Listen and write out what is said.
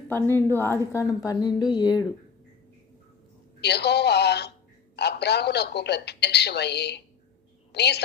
12, ఆదికాండం 12:7. యెహోవా అబ్రామునకు ప్రత్యక్షమయ్యి, నీ.